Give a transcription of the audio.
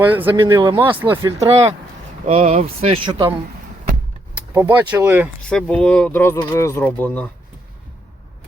Замінили масло, фільтра, все, що там побачили, все було одразу вже зроблено.